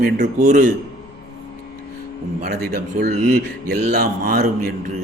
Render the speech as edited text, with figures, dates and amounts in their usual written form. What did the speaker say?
என்று கூறு. உன் மனதிடம் சொல், எல்லாம் மாறும் என்று.